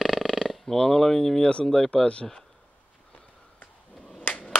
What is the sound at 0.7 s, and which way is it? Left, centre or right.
Speech, centre.